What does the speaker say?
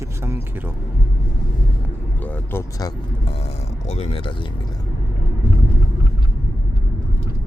13km 도착 500m 전입니다.